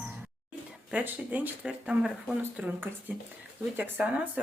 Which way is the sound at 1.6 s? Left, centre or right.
Centre.